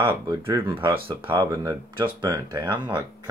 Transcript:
We'd driven past the pub and it just burnt down like a